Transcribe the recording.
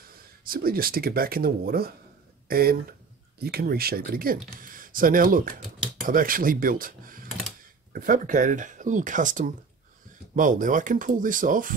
Simply just stick it back in the water and you can reshape it again. So now look, I've actually built and fabricated a little custom mold. Now I can pull this off.